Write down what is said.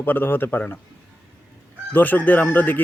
হতে পারে না। দর্শকদের আমরা দেখি।